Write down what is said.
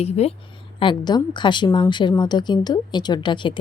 দেখবে একদম খাসি মাংসের মতো কিন্তু এঁচোড়টা খেতে।